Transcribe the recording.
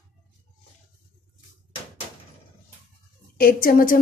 1 चम्मच हम